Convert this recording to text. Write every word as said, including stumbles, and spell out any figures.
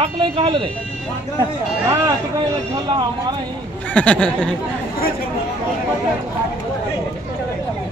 नहीं कहाँ ले रे? हाँ तो कहीं झोला हमारा ही।